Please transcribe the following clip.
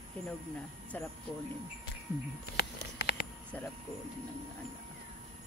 Hinog na. Sarap kunin. Sarap kunin ng ano.